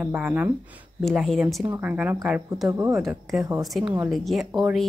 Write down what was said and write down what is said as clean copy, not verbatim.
Banam bilahi démsin ngo kangkanopé karputobo, odokké hosin ngo lígyé ori.